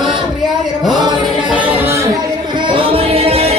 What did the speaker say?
ప్రియాయ నమః. ప్రియాయ నమః.